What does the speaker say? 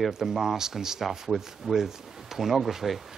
Of the mask and stuff with pornography.